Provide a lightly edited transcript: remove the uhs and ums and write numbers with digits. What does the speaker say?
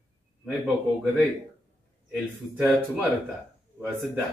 Mayba koogaday elfutatu, ma aragtaa? Waa saddex.